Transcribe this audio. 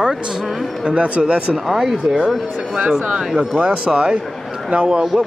Arts, and that's an eye there. It's a glass eye. A glass eye. Now, what